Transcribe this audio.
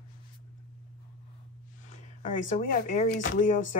All right, so we have Aries, Leo,